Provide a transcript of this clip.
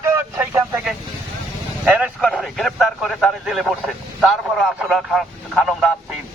সেইখান থেকে অ্যারেস্ট করছে, গ্রেপ্তার করে তারে জেলে পড়ছে। তারপর আফসারা খানম রাত দিন।